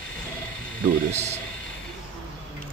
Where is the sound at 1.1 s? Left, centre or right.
Right.